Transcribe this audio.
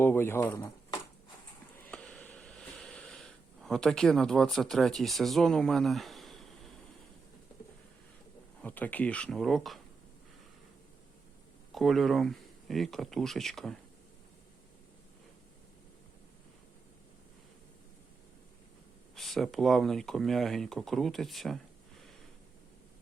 Ловить гарно. Отаке на 23-й сезон у мене. Отакий шнурок кольором і катушечка. Все плавненько, м'ягенько крутиться.